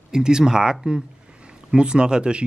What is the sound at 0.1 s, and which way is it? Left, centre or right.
Speech, right.